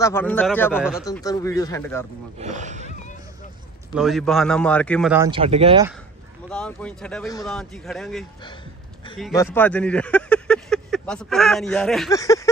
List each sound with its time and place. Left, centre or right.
0.0 s speech: centre
1.0 s speech: centre
2.3 s speech: right
3.9 s speech: centre
5.3 s speech: centre
6.5 s speech: centre
9.3 s speech: centre